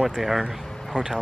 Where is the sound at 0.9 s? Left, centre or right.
Right.